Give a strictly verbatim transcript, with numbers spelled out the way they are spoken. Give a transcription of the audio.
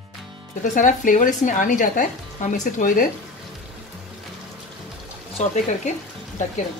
जब तक सारा फ्लेवर इसमें आ नहीं जाता है, हम इसे थोड़ी देर सौते करके ढक के रख।